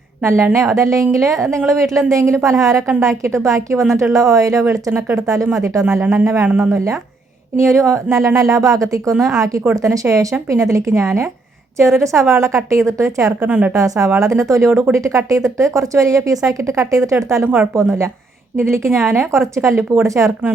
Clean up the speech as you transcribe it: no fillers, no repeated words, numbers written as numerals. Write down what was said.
നല്ലെണ്ണയോ അതല്ലെങ്കിൽ നിങ്ങൾ വീട്ടിലെന്തെങ്കിലും പലഹാരമൊക്കെ ഉണ്ടാക്കിയിട്ട് ബാക്കി വന്നിട്ടുള്ള ഓയിലോ വെളിച്ചെണ്ണയൊക്കെ എടുത്താലും മതി കേട്ടോ. നല്ലെണ്ണ തന്നെ വേണമെന്നൊന്നുമില്ല. ഇനിയൊരു നല്ലെണ്ണ എല്ലാ ഭാഗത്തേക്കൊന്ന് ആക്കി കൊടുത്തതിന് ശേഷം പിന്നെ അതിലേക്ക് ഞാൻ ചെറിയൊരു സവാള കട്ട് ചെയ്തിട്ട് ചേർക്കുന്നുണ്ട് കേട്ടോ. സവാള അതിന്റെ തൊലിയോട് കൂടിയിട്ട് കട്ട് ചെയ്തിട്ട് കുറച്ച് വലിയ പീസാക്കിയിട്ട് കട്ട് ചെയ്തിട്ട് എടുത്താലും കുഴപ്പമൊന്നുമില്ല. ഇനി ഇതിലേക്ക് ഞാൻ കുറച്ച് കല്ലുപ്പ് കൂടെ ചേർക്കുന്നുണ്ട്.